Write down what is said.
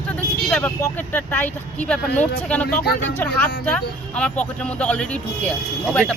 দেখছি কি ব্যাপার, পকেটটা টাইট, কি ব্যাপার নড়ছে কেন? তখন দেখছি ওর হাতটা আমার পকেটের মধ্যে অলরেডি ঢুকে আছে, মোবাইলটা।